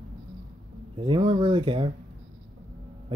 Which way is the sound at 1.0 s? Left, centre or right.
Centre.